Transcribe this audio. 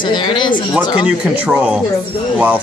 So there it is. What can you control while